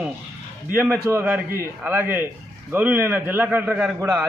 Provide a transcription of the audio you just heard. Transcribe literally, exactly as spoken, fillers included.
DMHO గారికి, అలాగే గౌరవనీయులైన జిల్లా కలెక్టర్ గారికి కూడా.